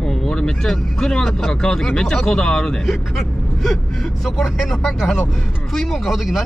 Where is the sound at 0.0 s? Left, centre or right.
Centre.